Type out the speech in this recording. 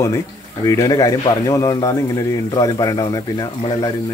ആ വീഡിയോന്റെ കാര്യം പറഞ്ഞു വന്നതുകൊണ്ടാണ് ഇങ്ങനെ ഒരു ഇൻട്രോ ആദ്യം പറയേണ്ട വന്നത്. പിന്നെ നമ്മളെല്ലാവരും ഇന്ന്.